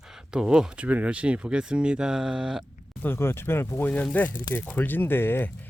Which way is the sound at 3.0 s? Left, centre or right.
Left.